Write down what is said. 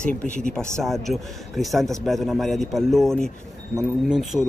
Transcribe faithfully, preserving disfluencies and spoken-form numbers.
Semplici di passaggio. Cristante ha sbagliato una marea di palloni, ma non solo.